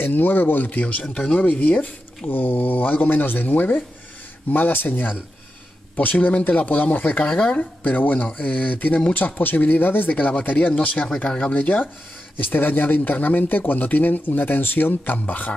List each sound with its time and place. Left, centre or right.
0.0 s speech: left
1.5 s speech: left
2.2 s speech: left
7.4 s speech: left
7.9 s speech: left
11.5 s speech: left